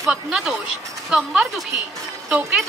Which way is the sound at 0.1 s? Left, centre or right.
Centre.